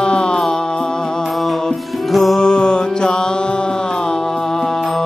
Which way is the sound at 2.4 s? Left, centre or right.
Left.